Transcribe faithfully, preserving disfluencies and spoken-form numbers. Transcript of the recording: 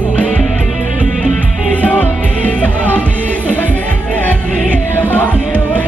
ให้โชคดีโชคดีสุขเกษมเรมรีแล้วขอให้รวย